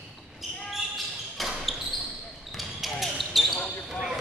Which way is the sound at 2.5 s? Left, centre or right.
Centre.